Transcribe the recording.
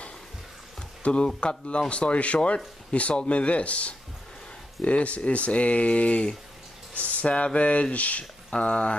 To cut the long story short, he sold me this. This is a Savage.